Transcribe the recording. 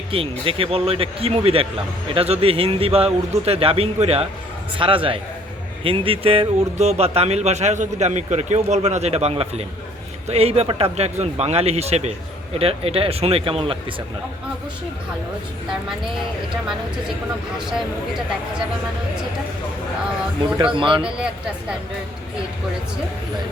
King দেখে বললো এটা কি মুভি দেখলাম, এটা যদি হিন্দি বা উর্দুতে ডাবিং কইরা ছাড়া যায়, হিন্দিতে উর্দু বা তামিল ভাষায়ও যদি ডাবিং করে কেউ বলবে না যে এটা বাংলা ফিল্ম। তো এই ব্যাপারটা আপনি একজন বাঙালি হিসেবে এটা এটা শুনে কেমন লাগতেছে আপনার? অবশ্যই ভালো। তার মানে এটার মানে হচ্ছে যে কোনো ভাষায় মুভিটা দেখা যাবে, মানে হচ্ছে এটা মুভিটার মান লেভেলে একটা স্ট্যান্ডার্ড ক্রিয়েট করেছে।